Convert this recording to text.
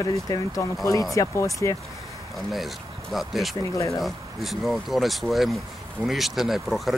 Eventualno policija poslije. A ne znam, da, teško. Niste ni gledali. Da. Mislim, one su uništene, prohrljene.